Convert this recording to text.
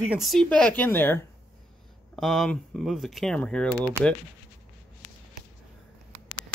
You can see back in there. Move the camera here a little bit.